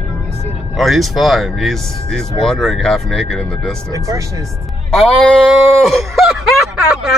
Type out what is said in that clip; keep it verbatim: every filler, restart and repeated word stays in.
Oh, he's fine. He's he's wandering half naked in the distance. The question is, Oh!